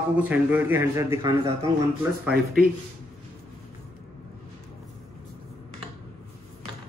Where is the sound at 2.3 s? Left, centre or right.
Right.